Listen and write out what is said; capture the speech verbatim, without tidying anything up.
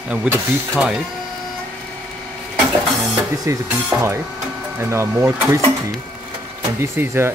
And with the B type, and this is B type, and uh, more crispy. And this is uh,